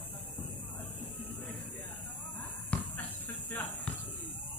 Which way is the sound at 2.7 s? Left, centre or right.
Left.